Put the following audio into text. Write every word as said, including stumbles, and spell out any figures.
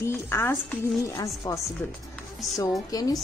Be as creamy as possible. So can you